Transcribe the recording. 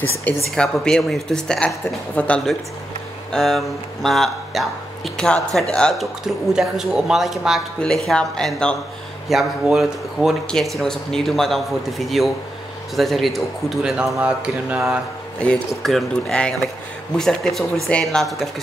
Dus ik ga proberen om hier tussen te erten, of dat dat lukt. Maar ja, ik ga het verder uitdokteren hoe dat je zo een mannetje maakt op je lichaam. En dan gaan we gewoon een keertje nog eens opnieuw doen, maar dan voor de video. Zodat jullie het ook goed doen en dan dat jullie het ook kunnen doen eigenlijk. Moest daar tips over zijn, laat het ook even.